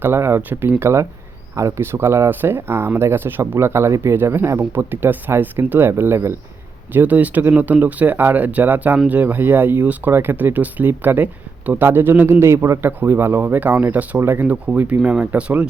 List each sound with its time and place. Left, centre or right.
0.0 s speech: right
6.9 s speech: right
12.8 s speech: right